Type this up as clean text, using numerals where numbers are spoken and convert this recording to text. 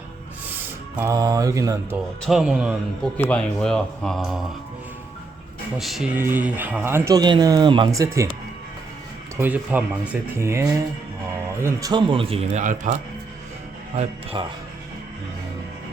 아, 여기는 또 처음 오는 뽑기방이고요. 아, 안쪽에는 망 세팅, 토이즈팝 망 세팅에, 이건 처음 보는 기기네. 알파. 알파.